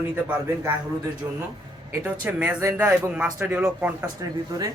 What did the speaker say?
নিতে পারবেন গায়ে হলুদের জন্য। এটা হচ্ছে ম্যাজেন্ডা এবং মাস্টার্ড ইয়েলো কন্ট্রাস্টের ভিতরে।